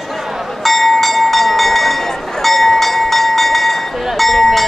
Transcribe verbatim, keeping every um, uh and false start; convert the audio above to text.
See that little.